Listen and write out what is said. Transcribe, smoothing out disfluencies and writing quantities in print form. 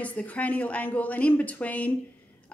Is the cranial angle, and in between